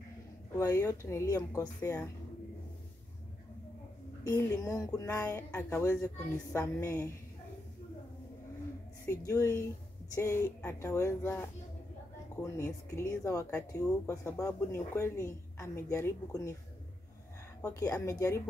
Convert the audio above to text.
Kwa yeyote niliyemkosea, ili Mungu naye akaweze kunisamehe. Sijui Jay ataweza kunisikiliza wakati huu, kwa sababu ni ukweli amejaribu.